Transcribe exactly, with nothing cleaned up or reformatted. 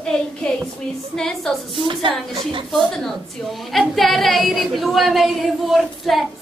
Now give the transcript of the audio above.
A K Swissness, also das Aushängeschild von der Nation. Der ihre Blumen, ihre Wurzeln.